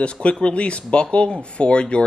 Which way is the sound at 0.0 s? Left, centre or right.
Left.